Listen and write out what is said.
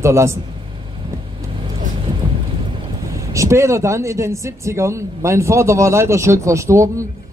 Hinterlassen. Später dann in den 70ern, mein Vater war leider schon verstorben,